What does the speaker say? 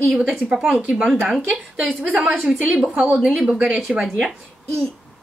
И вот эти попонки, банданки, то есть вы замачиваете либо в холодной, либо в горячей воде, и